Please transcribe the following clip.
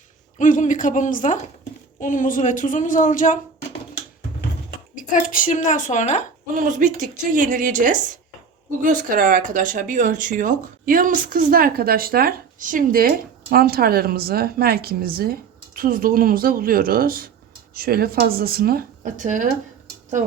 Uygun bir kabımıza unumuzu ve tuzumuzu alacağım. Birkaç pişirimden sonra unumuz bittikçe yenileyeceğiz. Bu göz kararı arkadaşlar, bir ölçü yok. Yağımız kızdı arkadaşlar. Şimdi mantarlarımızı, melkimizi tuzlu unumuza buluyoruz. Şöyle fazlasını atıp.